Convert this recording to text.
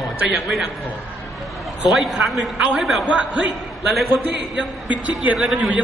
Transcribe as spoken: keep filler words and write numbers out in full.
จะยังไม่ดังพอ ขออีกครั้งหนึ่งเอาให้แบบว่าเฮ้ยหลายๆคนที่ยังบิดขี้เกียจอะไรกันอยู่ยัง